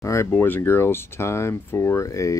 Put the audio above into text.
All right, boys and girls, time for a